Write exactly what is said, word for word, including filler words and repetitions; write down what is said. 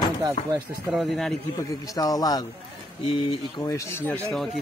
Vontade com esta extraordinária equipa que aqui está ao lado e, e com estes senhores que estão aqui.